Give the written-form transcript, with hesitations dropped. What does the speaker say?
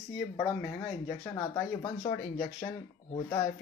ये बड़ा महंगा इंजेक्शन आता है, ये one shot injection होता है।